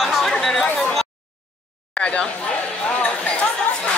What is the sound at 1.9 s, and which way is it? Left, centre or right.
Chatter, left.